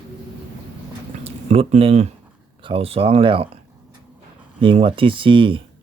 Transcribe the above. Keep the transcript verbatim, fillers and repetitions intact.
หลุดหนึ่งเข้าสองแล้ว นี่งวดที่สี่